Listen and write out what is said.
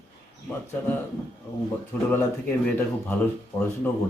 বাচ্চারা ছোটোবেলা থেকে মেয়েটা খুব ভালো পড়াশুনো করতো।